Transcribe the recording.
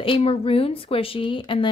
A maroon squishy, and